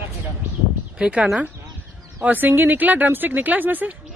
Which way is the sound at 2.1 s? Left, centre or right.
Right.